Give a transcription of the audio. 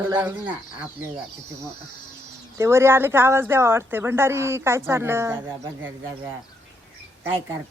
लागली ना आपल्याला त्याच्यामुळं. ते वरी आले का आवाज द्यावा वाटतंय, भंडारी काय चाललं? दादा, भंडारी दादा, काय करता?